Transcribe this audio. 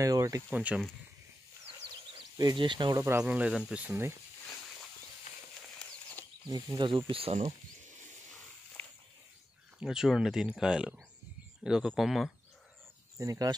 కాబట్టి కొంచెం వెయిట్ చేసినా కూడా ప్రాబ్లం లేదనిపిస్తుంది. మీకు ఇంకా చూపిస్తాను. ఇంకా చూడండి దీని కాయలు. ఇది ఒక కొమ్మ, దీని కాస్ట్.